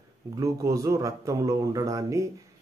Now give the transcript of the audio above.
Glucose రక్తంలో ఉండడాన్ని.